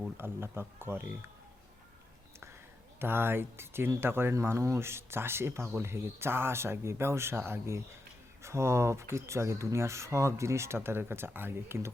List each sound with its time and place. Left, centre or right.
0.2 s speech: right
3.0 s speech: right